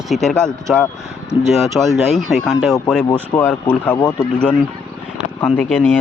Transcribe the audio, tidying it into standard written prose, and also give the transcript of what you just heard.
শীতের কাল, চল যাই ওইখানটায় ওপরে বসবো আর কুল খাবো। তো দুজন ওখান থেকে নিয়ে।